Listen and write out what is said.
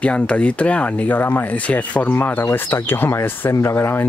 Pianta di 3 anni che oramai si è formata questa chioma che sembra veramente